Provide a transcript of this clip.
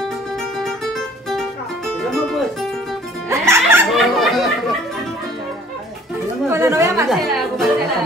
Se llama, pues. Con la novia Marcela, con Marcela.